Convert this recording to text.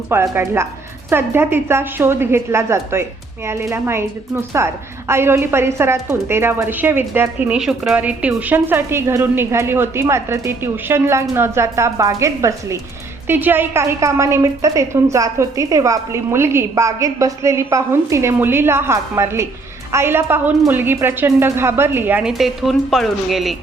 पळ काढला. सध्या तिचा शोध घेतला जातोय. मिळालेल्या माहितीनुसार ऐरोली परिसरातून 13 वर्षीय विद्यार्थिनी शुक्रवारी ट्युशनसाठी घरून निघाली होती. मात्र ती ट्युशनला न जाता बागेत बसली. तिची आई काही कामानिमित्त तेथून जात होती, तेव्हा आपली मुलगी बागेत बसलेली पाहून तिने मुलीला हाक मारली. आईला पाहून मुलगी प्रचंड घाबरली आणि तेथून पळून गेली.